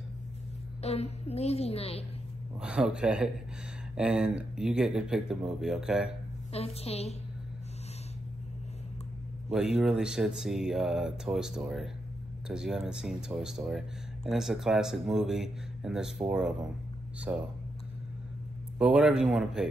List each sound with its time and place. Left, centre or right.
0.8 s a woman's voice: left
2.6 s a man's voice: centre
6.5 s a woman's voice: centre
9.8 s a man's voice: centre
18.8 s a man's voice: centre